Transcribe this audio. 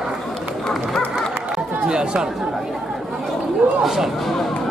Mira, el salto. El salto.